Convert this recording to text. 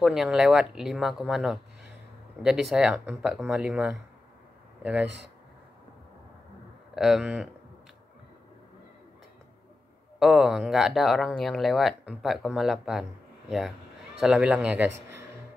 Pun yang lewat 5,0. Jadi saya 4,5 ya guys. Oh, nggak ada orang yang lewat 4,8 ya. Salah bilang ya guys.